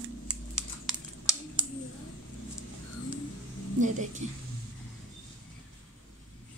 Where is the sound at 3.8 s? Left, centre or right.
Right.